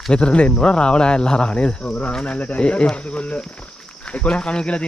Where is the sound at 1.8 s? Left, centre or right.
Left.